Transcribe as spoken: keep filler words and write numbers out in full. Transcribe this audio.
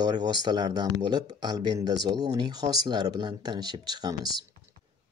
Dori vositalaridan bo'lib albendazol va uning hosillari bilan tanishib chiqamiz.